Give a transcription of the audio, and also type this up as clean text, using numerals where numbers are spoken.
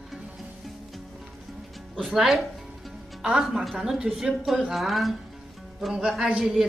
Осылай ақ матаны төсеп қойған бұрынғы әжелер.